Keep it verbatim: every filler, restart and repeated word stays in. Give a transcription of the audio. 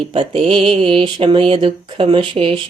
ಪತೇ ಶಮಯ ದುಃಖಮಶೇಷ.